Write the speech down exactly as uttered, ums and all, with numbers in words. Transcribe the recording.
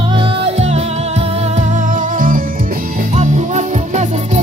Há promessas que